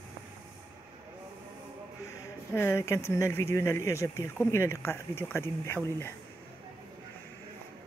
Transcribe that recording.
كنتمنى الفيديو ينال الإعجاب ديالكم. إلى اللقاء فيديو قادم بحول الله.